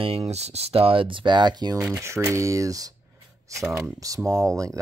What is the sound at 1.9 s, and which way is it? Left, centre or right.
Speech, right.